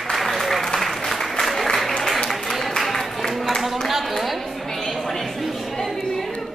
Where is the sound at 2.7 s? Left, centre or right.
Centre.